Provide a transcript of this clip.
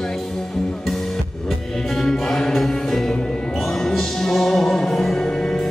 Rewind the film once more.